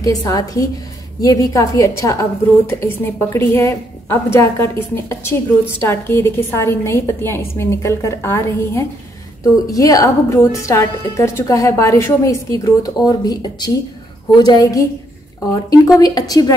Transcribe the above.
के साथ ही ये भी काफ़ी अच्छा अब ग्रोथ इसने पकड़ी है। अब जाकर इसने अच्छी ग्रोथ स्टार्ट की। देखिए सारी नई पत्तियां इसमें निकल कर आ रही हैं। तो ये अब ग्रोथ स्टार्ट कर चुका है। बारिशों में इसकी ग्रोथ और भी अच्छी हो जाएगी और इनको भी अच्छी।